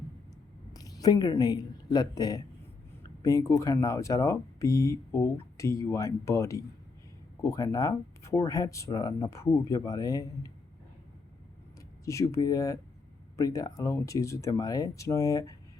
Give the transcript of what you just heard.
Fingernail လက်သည်းပြီးကိုယ်ခန္ဓာကိုကျတော့ body body ကိုယ်ခန္ဓာ forehead ဆိုတာနဖူးဖြစ်ပါတယ်ကြည့်ရှုပေးတဲ့ပရိသတ်အားလုံးကျေးဇူးတင်ပါတယ်ကျွန်တော်ရဲ့။